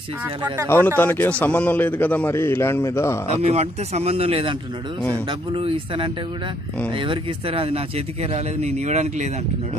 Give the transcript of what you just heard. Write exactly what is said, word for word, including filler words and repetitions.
అవును, తనకేం సంబంధం లేదు కదా మరి ఈ ల్యాండ్ మీద. మేము అడిగితే సంబంధం లేదంటున్నాడు. డబ్బులు ఇస్తానంటే కూడా ఎవరికి ఇస్తారో అది నా చేతికే రాలేదు, నేను ఇవ్వడానికి లేదంటున్నాడు.